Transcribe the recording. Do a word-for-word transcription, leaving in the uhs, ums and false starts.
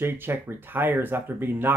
Jacek retires after being knocked.